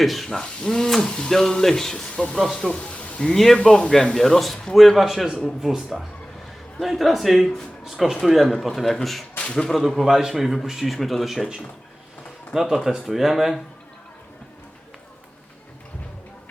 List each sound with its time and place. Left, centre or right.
0.0 s a man's voice: centre; by 3.2 s left
3.3 s speech: centre
10.0 s speech: centre
12.5 s speech: centre